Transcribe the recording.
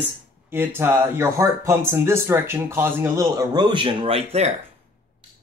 Your heart pumps in this direction, causing a little erosion right there.